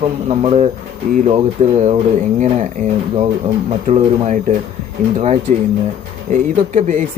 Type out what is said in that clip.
നമ്മൾ ഈ ലോകത്തോട് എങ്ങനെ മറ്റുള്ളവരുമായിട്ട് ഇൻറ്ററാക്ട് ചെയ്യുന്നത്, ഇതൊക്കെ.